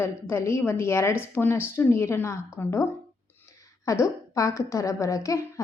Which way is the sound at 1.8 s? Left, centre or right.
Left.